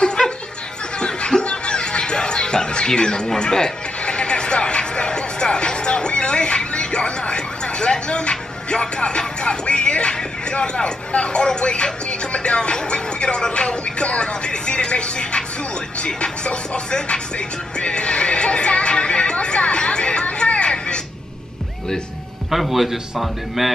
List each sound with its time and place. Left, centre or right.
0.9 s music: left
3.3 s speech: left
4.0 s music: left
17.7 s neigh: left
20.2 s music: left
22.5 s a man's voice: centre